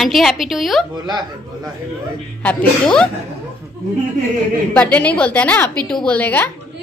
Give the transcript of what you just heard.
Aunty happy to you बोला है, बोला है। Happy to birthday नहीं बोलते हैं ना, हैप्पी टू बोलेगा।